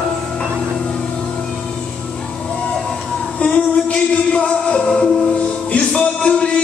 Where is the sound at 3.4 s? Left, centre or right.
Left.